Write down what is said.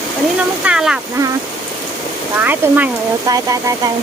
ตอนนี้น้องมุกตาหลับนะคะ ตายต้นไม้ของเราตายตายตายตาย